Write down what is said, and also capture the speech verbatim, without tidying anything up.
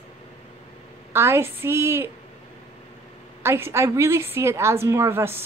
I see, I, I really see it as more of a